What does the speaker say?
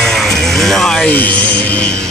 Nice.